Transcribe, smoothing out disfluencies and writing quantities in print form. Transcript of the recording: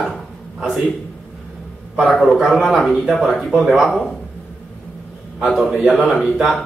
Así, para colocar una laminita por aquí por debajo, atornillar la laminita.